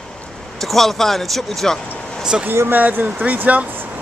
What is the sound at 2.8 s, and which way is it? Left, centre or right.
Speech, right.